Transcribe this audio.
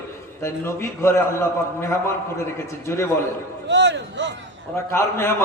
তাই নবীর ঘরে আল্লাহ পাক মেহমান করে রেখেছে। জোরে বলেন, ওরা কার মেহমান?